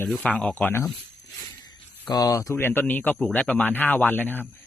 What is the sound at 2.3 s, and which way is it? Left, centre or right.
Speech, left.